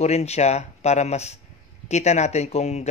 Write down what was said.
Ko rin siya para mas kita natin kung